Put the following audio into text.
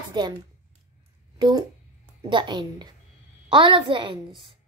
Them to the end, all of the ends.